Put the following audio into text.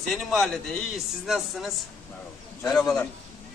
Yeni mahallede iyiyiz. Siz nasılsınız? Merhabalar.